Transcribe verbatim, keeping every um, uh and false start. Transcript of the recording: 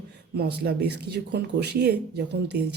মশলা বেশ কিছুক্ষণ কষিয়ে যখন তেল।